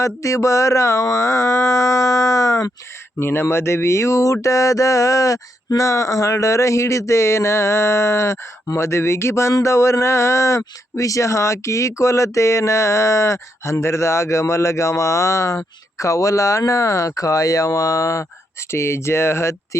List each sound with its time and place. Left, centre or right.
0.0 s speech: left
3.2 s speech: left